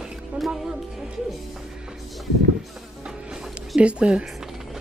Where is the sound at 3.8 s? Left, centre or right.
Right.